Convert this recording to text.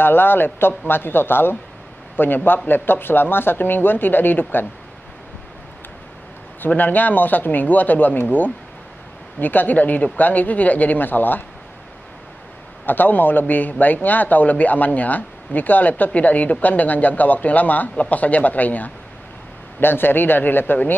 Laptop mati total, penyebab laptop selama satu mingguan tidak dihidupkan. Sebenarnya mau satu minggu atau 2 minggu, jika tidak dihidupkan itu tidak jadi masalah. Atau mau lebih baiknya atau lebih amannya, jika laptop tidak dihidupkan dengan jangka waktu yang lama, lepas saja baterainya. Dan seri dari laptop ini.